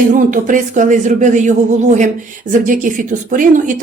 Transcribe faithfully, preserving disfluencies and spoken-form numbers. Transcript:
Ґрунт оприскали, зробили його вологим завдяки фітоспорину і.